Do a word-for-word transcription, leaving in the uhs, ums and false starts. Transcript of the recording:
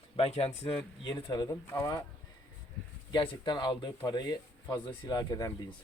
Ben kendisini yeni tanıdım ama gerçekten aldığı parayı fazlasıyla hak eden bir insan.